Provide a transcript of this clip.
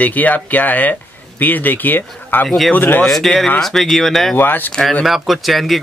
देखिए आप क्या है पीस देखिए, आपको खुद लगेगा कि हाँ, इस पे गिवन है। वॉश एंड मैं आपको चैन की।